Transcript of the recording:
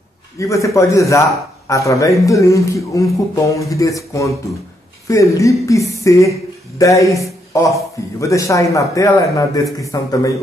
E você pode usar através do link um cupom de desconto FelipeC10 OFF. Eu vou deixar aí na tela, na descrição também,